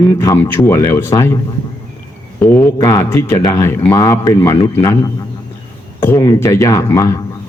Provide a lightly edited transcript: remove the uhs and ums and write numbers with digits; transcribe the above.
ทำชั่วแล้วไซร้ โอกาสที่จะได้มาเป็นมนุษย์นั้น คงจะยากมาก